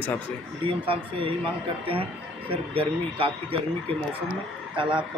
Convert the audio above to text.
हिसाब से। डीएम साहब से यही मांग करते हैं सर, गर्मी काफ़ी गर्मी के मौसम में तालाब का।